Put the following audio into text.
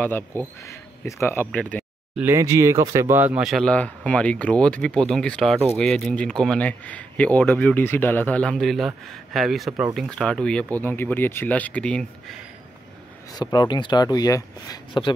बाद आपको इसका अपडेट दें। लें जी, एक हफ़्ते बाद माशाल्लाह हमारी ग्रोथ भी पौधों की स्टार्ट हो गई है। जिन जिनको मैंने ये OWDC डाला था, अल्हम्दुलिल्लाह heavy sprouting start हुई है पौधों की, बड़ी अच्छी lush green sprouting start हुई है। सबसे।